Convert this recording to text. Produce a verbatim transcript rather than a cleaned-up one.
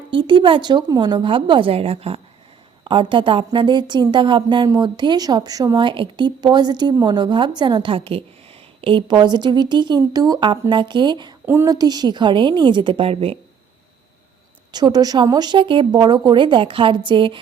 ইতিবাচক মনোভাব বজায় রাখা, অর্থাৎ আপনাদের চিন্তাভাবনার মধ্যে সবসময় একটি পজিটিভ মনোভাব যেন থাকে। এই পজিটিভিটি কিন্তু আপনাকে উন্নতির শিখরে নিয়ে যেতে পারবে। ছোট সমস্যাকে বড় করে দেখার যে।